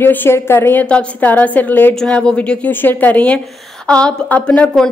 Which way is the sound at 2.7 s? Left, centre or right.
Left.